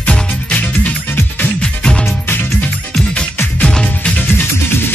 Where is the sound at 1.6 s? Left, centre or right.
Centre.